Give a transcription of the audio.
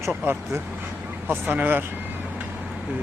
Çok arttı. Hastaneler.